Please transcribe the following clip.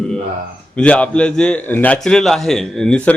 म्हणजे आपलं जे नॅचरल आहे निसर्ग.